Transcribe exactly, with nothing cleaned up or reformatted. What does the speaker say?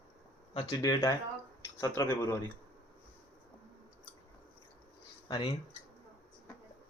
आजची डेट आहे सतरा फेब्रुवारी आणि.